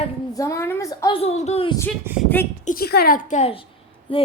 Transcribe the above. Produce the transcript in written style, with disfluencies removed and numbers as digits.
Zamanımız az olduğu için tek iki karakterle.